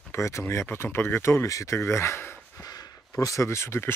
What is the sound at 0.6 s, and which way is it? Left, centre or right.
Speech, left.